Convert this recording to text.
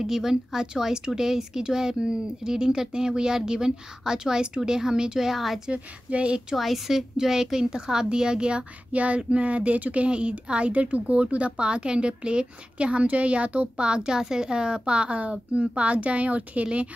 Given a choice today, इसकी जो है रीडिंग करते हैं। We are given a choice today, हमें जो है आज जो है एक चॉइस जो है एक इंतखाब दिया गया या दे चुके हैं। Either to go to the park and play, कि हम जो है या तो पार्क जाएं और खेलें।